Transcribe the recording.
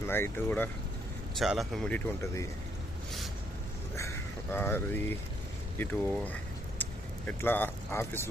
Night కూడా చాలా humidity ఉంటుంది. అది ఇటు ఎట్లా ఆఫీస్లో.